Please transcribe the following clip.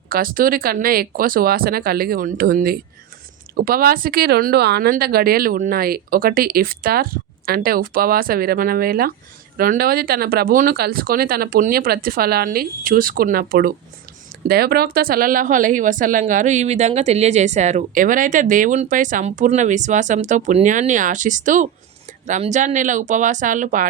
కస్తూరి కన్నా ఎక్కువ సువాసన కలిగి ఉంటుంది. ఉపవాసికి రెండు ఆనంద గడియలు ఉన్నాయి. ఒకటి ఇఫ్తార్ అంటే ఉపవాస విరమణ వేళ. రెండవది తన ప్రభువును కలుసుకొని తన పుణ్య ప్రతిఫలాన్ని చూసుకున్నప్పుడు. దైవప్రవక్త సల్లల్లాహు అలైహి వసల్లం గారు ఈ విధంగా తెలియజేశారు: ఎవరైతే దేవునిపై సంపూర్ణ విశ్వాసంతో పుణ్యాన్ని ఆశిస్తూ రంజాన్ నెల ఉపవాసాలు.